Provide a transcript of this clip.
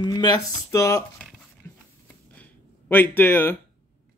Messed up. Right there.